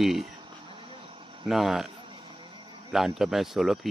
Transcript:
หน้า ลานเจ้าแม่โสระพี